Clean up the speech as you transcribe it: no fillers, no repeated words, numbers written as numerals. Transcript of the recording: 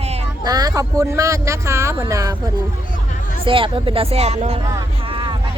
นะขอบคุณมากนะคะเพิ่นนะเพิ่น แซ่บเพิ่นเป็นตาแซ่บเนาะ